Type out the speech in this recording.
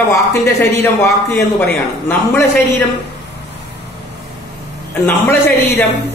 വാക്കിന്റെ ശരീരം വാക്ക് എന്ന് പറയാണ്. നമ്മളെ ശരീരം.